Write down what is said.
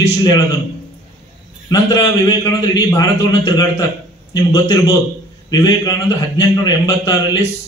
ಇಂಗ್ಲೀಷಲ್ಲಿ ಹೇಳೋದನ್ನು. ನಂತರ ವಿವೇಕಾನಂದರು ಇಡೀ ಭಾರತವನ್ನು ತಿರುಗಾಡ್ತಾರೆ. ನಿಮ್ಗೆ ಗೊತ್ತಿರ್ಬೋದು, ವಿವೇಕಾನಂದ್ರ 1886ರಲ್ಲಿ.